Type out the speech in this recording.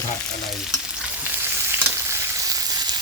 ผัดอะไร